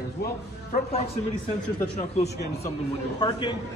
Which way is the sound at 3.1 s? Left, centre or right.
Centre.